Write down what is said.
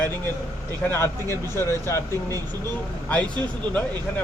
ওয়্যারিংয়ের এখানে আর্থিংয়ের বিষয় রয়েছে, আর্থিং নেই। শুধু আইসিইউ শুধু নয়, এখানে।